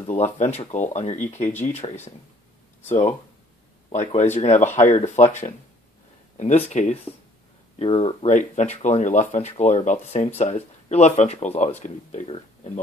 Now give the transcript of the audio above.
The left ventricle on your EKG tracing. So, likewise, you're going to have a higher deflection. In this case, your right ventricle and your left ventricle are about the same size. Your left ventricle is always going to be bigger in